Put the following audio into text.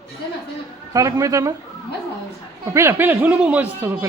તારક મહેતામાં? મજા આવે છે. પેલા જૂનું બહુ મસ્ત હતું.